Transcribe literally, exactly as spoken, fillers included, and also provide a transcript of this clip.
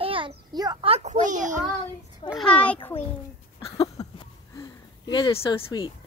And you're our queen. Kai queen. You guys are so sweet.